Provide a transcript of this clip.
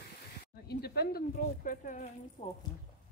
Independent broker — это неплохо.